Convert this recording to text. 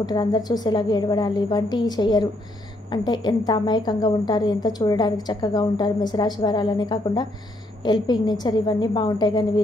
అందరు చూసేలాగా ఏడవడాలు ఇవంటివి చేయరు. అంటే ఎంత అమాయకంగా ఉంటారు, ఎంత చూడడానికి చక్కగా ఉంటారు. మేషరాశి వారు అలానే కాకుండా హెల్పింగ్ నేచర్ ఇవన్నీ బాగుంటాయి. కానీ.